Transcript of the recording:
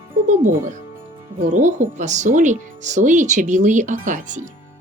у бобових – гороху, квасолі, сої чи білої акації.